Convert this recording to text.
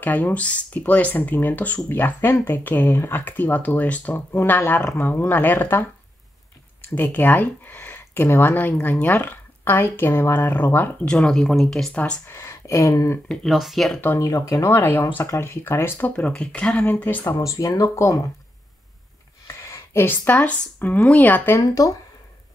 Que hay un tipo de sentimiento subyacente que activa todo esto, una alarma, una alerta de que hay, que me van a engañar, hay que me van a robar. Yo no digo ni que estás en lo cierto ni lo que no, ahora ya vamos a clarificar esto, pero que claramente estamos viendo cómo estás muy atento.